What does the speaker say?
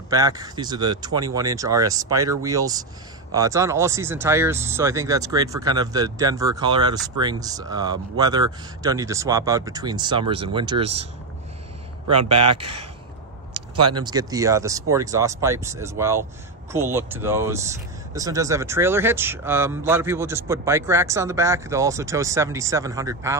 Back, these are the 21-inch RS Spyder wheels. It's on all season tires, so I think that's great for kind of the Denver, Colorado Springs weather. Don't need to swap out between summers and winters. Around back, Platinums get the sport exhaust pipes as well. Cool look to those. This one does have a trailer hitch. A lot of people just put bike racks on the back. They'll also tow 7,700 pounds.